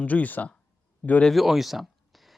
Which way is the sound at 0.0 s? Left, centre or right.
Left.